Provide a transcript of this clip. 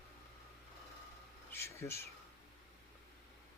Şükür.